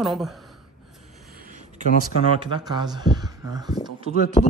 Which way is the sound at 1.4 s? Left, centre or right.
Right.